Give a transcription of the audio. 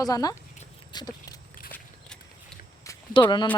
যায় না, এটা ধরে না।